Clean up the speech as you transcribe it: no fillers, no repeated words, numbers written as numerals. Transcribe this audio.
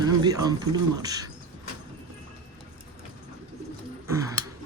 Benim bir ampulüm var.